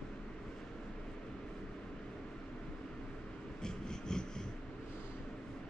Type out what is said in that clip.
(no speech)